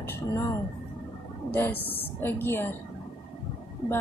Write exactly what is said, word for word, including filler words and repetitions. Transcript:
નવ, દસ, અગિયાર.